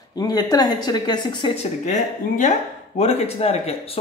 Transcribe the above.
இங்கே எத்தனை ஹெச் இருக்குது? 6H இருக்குது. இங்கே ஒரு ஹெச் தான் இருக்குது.